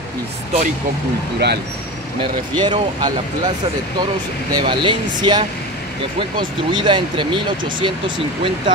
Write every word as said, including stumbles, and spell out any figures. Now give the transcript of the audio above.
Histórico-cultural. Me refiero a la Plaza de Toros de Valencia, que fue construida entre mil ochocientos cincuenta.